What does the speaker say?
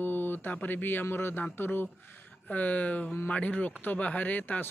ତାପରେ ବି ଆମର ଦାନ୍ତରୁ ମାଢ଼ିରୁ ରକ୍ତ ବାହାରେ ତା।